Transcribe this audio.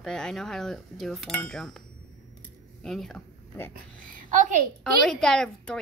But I know how to do a full jump. And you fell. Okay. Okay. I'll rate that a 3.